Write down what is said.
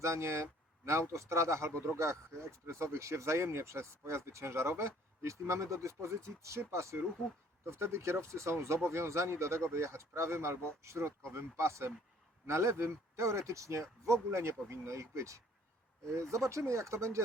Na autostradach albo drogach ekspresowych się wzajemnie przez pojazdy ciężarowe. Jeśli mamy do dyspozycji trzy pasy ruchu, to wtedy kierowcy są zobowiązani do tego, by jechać prawym albo środkowym pasem. Na lewym teoretycznie w ogóle nie powinno ich być. Zobaczymy, jak to będzie.